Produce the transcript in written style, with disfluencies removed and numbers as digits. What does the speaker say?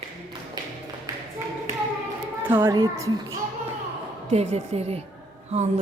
Tarihi Türk Devletleri Hanlığı.